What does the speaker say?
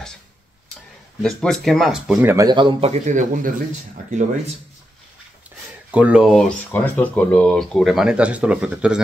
Después, ¿qué más? Pues mira, me ha llegado un paquete de Wunderlich, aquí lo veis, con los cubremanetas estos, los protectores de